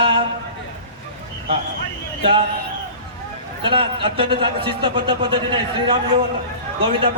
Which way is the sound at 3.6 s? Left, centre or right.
Centre.